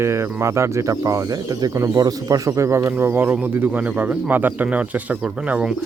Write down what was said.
Mother যেটা পাওয়া যায়, এটা যে কোনো বড় সুপার শপে পাবেন বা বড় মুদি দোকানে পাবেন। মাদারটা নেওয়ার চেষ্টা করবেন এবং